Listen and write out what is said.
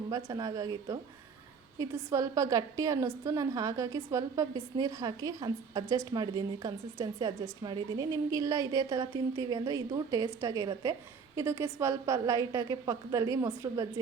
ತುಂಬ ಚೆನ್ನಾಗಾಗಿತ್ತು. ಇದು ಸ್ವಲ್ಪ ಗಟ್ಟಿ ಅನ್ನಿಸ್ತು. ನಾನು ಹಾಗಾಗಿ ಸ್ವಲ್ಪ ಬಿಸಿನೀರು ಹಾಕಿ ಅಡ್ಜಸ್ಟ್ ಮಾಡಿದ್ದೀನಿ, ಕನ್ಸಿಸ್ಟೆನ್ಸಿ ಅಡ್ಜಸ್ಟ್ ಮಾಡಿದ್ದೀನಿ. ನಿಮಗಿಲ್ಲ ಇದೇ ಥರ ತಿಂತೀವಿ ಅಂದರೆ ಇದು ಟೇಸ್ಟಾಗಿರುತ್ತೆ. ಇದಕ್ಕೆ ಸ್ವಲ್ಪ ಲೈಟಾಗಿ ಪಕ್ಕದಲ್ಲಿ ಮೊಸರು ಬಜ್ಜಿ.